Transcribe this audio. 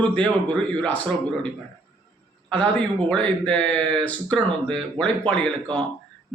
தேவகுரு, இவர் அசுரகுரு அப்படிம்பாங்க. அதாவது இவங்க இந்த சுக்கிரன் வந்து உழைப்பாளிகளுக்கும்